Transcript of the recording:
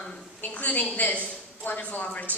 Including this wonderful opportunity.